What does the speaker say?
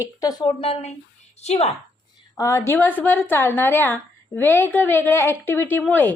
एकटं सोडणार नाही. शिवाय दिवसभर चालणाऱ्या वेगवेगळ्या ॲक्टिव्हिटीमुळे.